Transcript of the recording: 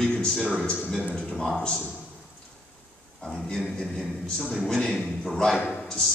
Reconsider its commitment to democracy. I mean, in simply winning the right to